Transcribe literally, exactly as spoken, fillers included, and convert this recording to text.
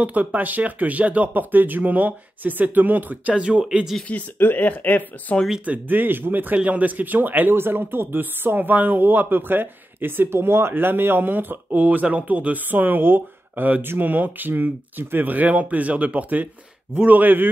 Montre pas chère que j'adore porter du moment, c'est cette montre Casio Edifice E R F cent huit D. Je vous mettrai le lien en description. Elle est aux alentours de cent vingt euros à peu près. Et c'est pour moi la meilleure montre aux alentours de cent euros, euh, du moment qui, qui me fait vraiment plaisir de porter. Vous l'aurez vu.